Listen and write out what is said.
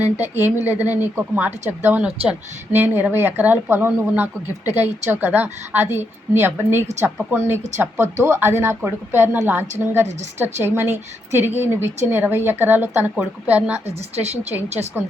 అంటే ఏమీ లేదు, నేను నీకు ఒక మాట చెప్దామని వచ్చాను. నేను 20 ఎకరాల పొలం నువ్వు నాకు గిఫ్ట్గా ఇచ్చావు కదా, అది నీకు చెప్పకుండా నీకు చెప్పొద్దు, అది నా కొడుకు పేరున లాంఛనంగా రిజిస్టర్ చేయమని తిరిగి నువ్వు ఇచ్చిన 20 ఎకరాలు తన కొడుకు పేరున రిజిస్ట్రేషన్ చేయించేసుకుంది.